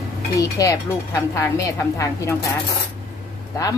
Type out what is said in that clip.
ที่แคบลูกทำทางแม่ทำทางพี่น้องคะ ตำ